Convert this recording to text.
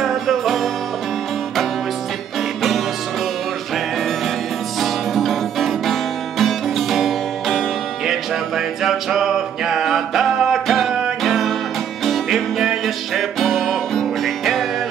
Седло, отпусти, пойду служить. Не чапай, дзяўчогня, да коня, ты мне яшчэ покуль не.